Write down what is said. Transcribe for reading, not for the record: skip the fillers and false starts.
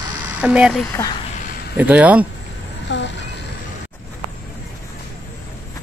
Amerika. Ito yon? Oo.